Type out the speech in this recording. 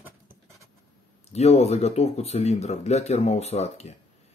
Делал заготовку цилиндров для термоусадки.